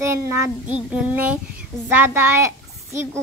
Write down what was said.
Надигне, за да си го.